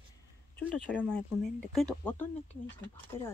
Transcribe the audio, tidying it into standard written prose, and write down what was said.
좀 더 저렴하게 구매했는데 그래도 어떤 느낌인지는 봐드려야.